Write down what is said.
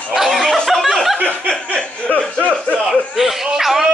Oh, no, stop it!